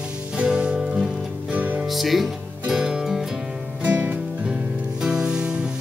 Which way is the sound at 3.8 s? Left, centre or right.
Right.